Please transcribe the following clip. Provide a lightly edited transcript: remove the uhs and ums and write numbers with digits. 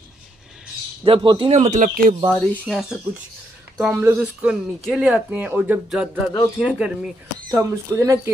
जब होती ना मतलब कि बारिश या ऐसा कुछ, तो हम लोग उसको नीचे ले आते हैं, और जब ज़्यादा होती है ना गर्मी तो हम उसको जो ना।